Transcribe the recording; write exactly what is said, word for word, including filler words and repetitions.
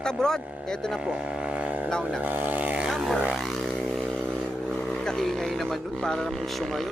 Abroad, eto na po. Now na. Number. Kaingay naman nun, para namang siya ngayon.